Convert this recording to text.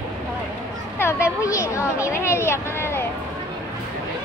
แต่มันเป็นผู้หญิงอ๋อมีไม่ให้เลี้ยงแน่เลย